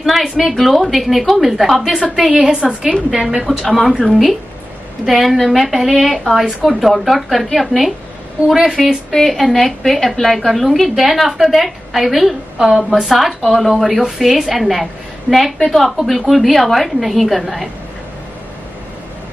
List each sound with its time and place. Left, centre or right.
0.0 s a woman's voice: centre
3.6 s a woman's voice: centre
9.1 s a woman's voice: centre
12.5 s a woman's voice: centre
13.0 s a woman's voice: centre